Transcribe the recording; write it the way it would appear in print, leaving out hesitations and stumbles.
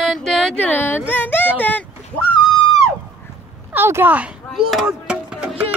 Dun, dun, dun, dun, dun, dun. Oh God.